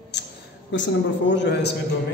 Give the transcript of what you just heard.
Question number 4 जो है इसमें डोमेन।